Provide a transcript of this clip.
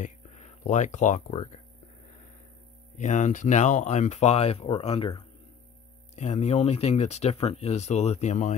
like clockwork. And now I'm 5 or under. And the only thing that's different is the lithium ion.